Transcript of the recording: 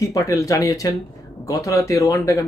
প্যাটেল জানিয়েছেন, গতরাতে রোয়ান্ডাগামী।